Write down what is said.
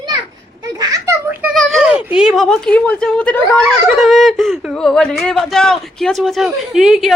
ই বাবা, কি বলছে? ভূতেরা গাল আটকে দেবে। বাবা রে, বাঁচাও! কি আছে, বাঁচাও! ই কি।